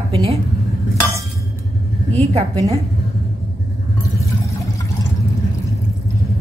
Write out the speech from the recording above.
ഈ കപ്പിന്.